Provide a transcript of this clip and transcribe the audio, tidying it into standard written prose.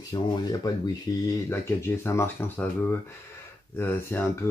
Il n'y a pas de Wi-Fi, la 4G ça marche quand ça veut. C'est un peu.